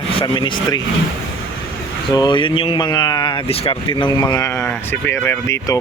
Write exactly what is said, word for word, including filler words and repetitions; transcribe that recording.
Sa ministry. So yun yung mga diskarte ng mga seafarer dito.